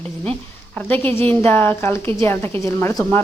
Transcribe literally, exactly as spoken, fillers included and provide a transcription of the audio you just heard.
ಮಾಡಿದ್ದೀನಿ. ಅರ್ಧ ಕೆ ಜಿಯಿಂದ ಕಾಲು K G, ಅರ್ಧ ಕೆ ಜಿಯಲ್ಲಿ ಮಾಡಿ ಸುಮಾರು.